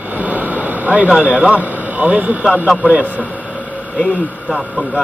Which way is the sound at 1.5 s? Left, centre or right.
Right.